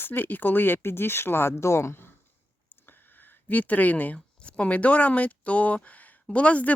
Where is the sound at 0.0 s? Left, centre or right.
Left.